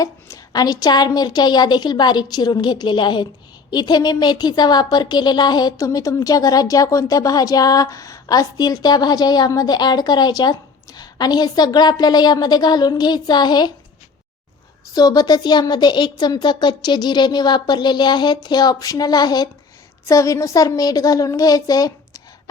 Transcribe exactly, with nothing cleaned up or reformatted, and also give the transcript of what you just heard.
आणि चार मिरच्या या देखील बारीक चिरून घेतलेल्या आहेत. इथे मी मेथीचा वापर केलेला आहे. तुम्ही तुमच्या घरात ज्या कोणत्या भाज्या असतील त्या भाज्या यामध्ये ॲड करायच्यात आणि हे सगळं आपल्याला यामध्ये घालून घ्यायचं आहे. सोबतच यामध्ये एक चमचा कच्चे जिरे मी वापरलेले आहेत, हे ऑप्शनल आहेत. चवीनुसार मीठ घालून घ्यायचे.